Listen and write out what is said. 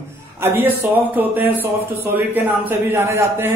अब ये सॉफ्ट होते हैं, सॉफ्ट सॉलिड के नाम से भी जाने जाते हैं।